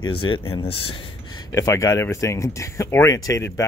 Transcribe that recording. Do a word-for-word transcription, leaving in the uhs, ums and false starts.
Is it. And this, if I got everything orientated back.